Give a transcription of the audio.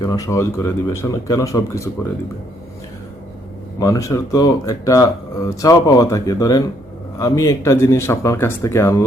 কেন সহজ করে দিবে, কেন সব কিছু করে দিবে? মানুষের তো একটা চাওয়া পাওয়া থাকে। ধরেন আমি একটা জিনিস আপনার কাছ থেকে আনলাম।